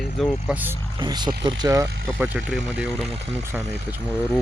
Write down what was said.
जवळपास 70च्या कपाच्या ट्रेमध्ये एवढं मोठं नुकसान आहे, त्याच्यामुळं रोग.